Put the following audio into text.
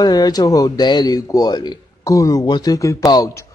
Go to what about?